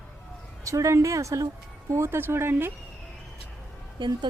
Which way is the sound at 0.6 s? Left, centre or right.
Right.